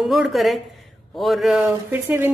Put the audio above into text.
Download करें और फिर से।